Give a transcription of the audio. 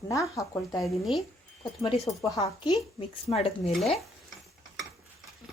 ಹಾಕ್ಕೊಳ್ತಾ ಇದ್ದೀನಿ. ಕೊತ್ತಂಬರಿ ಸೊಪ್ಪು ಹಾಕಿ ಮಿಕ್ಸ್ ಮಾಡಿದ್ಮೇಲೆ.